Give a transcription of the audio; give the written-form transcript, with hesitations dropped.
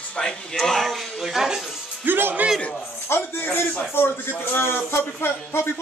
Spiky game. Like what? You don't need it. Only thing you need it for is to get the puppy.